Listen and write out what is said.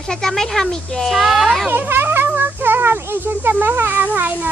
ฉันจะไม่ทำอีกแล้ว โอเคถ้าพวกเธอทำอีกฉันจะไม่ให้อภัยนะ